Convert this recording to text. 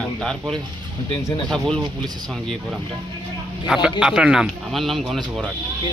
তারপরে কথা বলবো পুলিশের সঙ্গে গিয়ে পর আমরা। আপনার নাম? আমার নাম গণেশ বরাট।